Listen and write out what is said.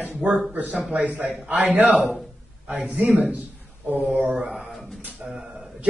Work for someplace like I know, like Siemens or.